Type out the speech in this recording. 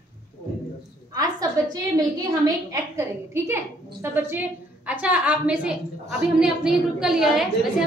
आज सब बच्चे मिलके हम एक एक्ट करेंगे, ठीक है? सब बच्चे, अच्छा आप में से अभी हमने अपने ही ग्रुप का लिया है वैसे।